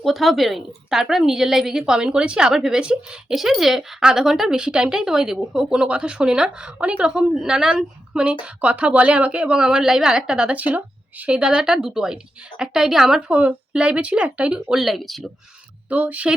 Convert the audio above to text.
কোথাও বেরোয়নি। তারপরে আমি নিজের লাইভে গিয়ে কমেন্ট করেছি, আবার ভেবেছি এসে যে আধা ঘন্টার বেশি টাইমটাই তোমায় দেবো। ও কোনো কথা শোনে না, অনেক রকম নানান মানে কথা বলে আমাকে। এবং আমার লাইভে আরেকটা দাদা ছিল, সেই দাদাটার দুটো আইডি, একটা আইডি আমার লাইভে ছিল, একটা আইডি ওর লাইভে ছিল। তো সেই।